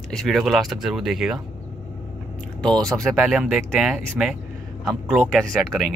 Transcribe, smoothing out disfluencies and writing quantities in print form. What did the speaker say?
इस वीडियो को लास्ट तक ज़रूर देखिएगा। तो सबसे पहले हम देखते हैं इसमें हम क्लॉक कैसे सेट करेंगे।